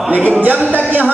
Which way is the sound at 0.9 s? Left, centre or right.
Right.